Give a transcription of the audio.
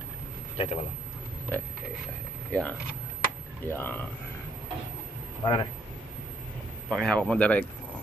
Teka lang. Yan. Yan. Pare. Pakihawak mo direct.